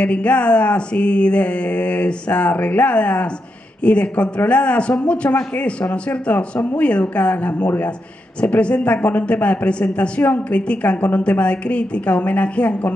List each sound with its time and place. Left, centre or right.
0.0 s a man's voice: left